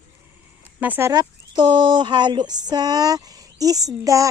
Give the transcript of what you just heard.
Masarap to halo sa isda.